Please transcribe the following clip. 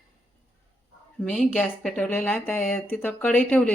मी gas पेटवलेला आहे, त्या तिथं कढई ठेवली.